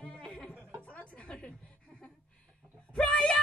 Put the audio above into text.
そのうち治る。フライヤ。